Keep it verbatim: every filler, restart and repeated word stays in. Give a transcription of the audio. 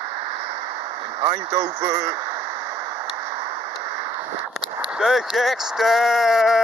In Eindhoven. De gekste!